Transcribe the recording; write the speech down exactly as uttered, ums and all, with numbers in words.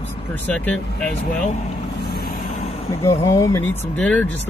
per second as well. I'm gonna go home and eat some dinner. Just